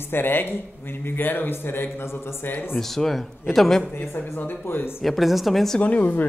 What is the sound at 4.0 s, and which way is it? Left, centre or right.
Speech, left.